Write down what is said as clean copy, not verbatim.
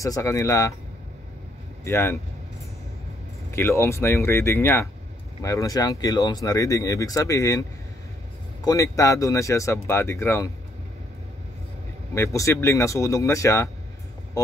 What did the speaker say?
Isa sa kanila, yan, kilo ohms na yung reading niya. Mayroon siyang kilo ohms na reading. Ibig sabihin, konektado na siya sa body ground. May posibleng nasunog na siya.